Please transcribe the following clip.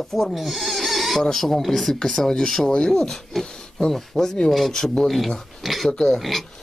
Форму порошоком присыпкой самой дешевой. И вот, возьми его, чтобы было видно, какая.